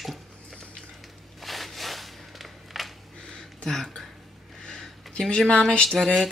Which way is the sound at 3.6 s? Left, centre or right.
Centre.